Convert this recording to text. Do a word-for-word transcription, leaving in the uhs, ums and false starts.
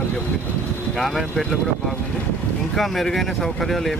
చెప్పింది. రామాయంపేటలో కూడా బాగుంది. ఇంకా మెరుగైన సౌకర్యాలు.